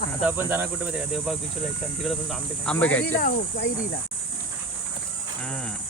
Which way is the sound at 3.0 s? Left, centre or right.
Left.